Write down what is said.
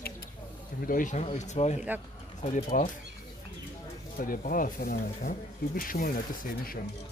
Was mit euch, hm? Euch zwei? Seid ihr brav? Seid ihr brav oder nicht? Hm? Du bist schon mal nett, das sehen wir schon.